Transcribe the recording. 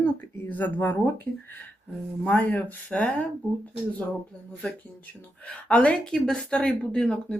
І за 2 роки має все бути зроблено, закінчено. Але який би старий будинок не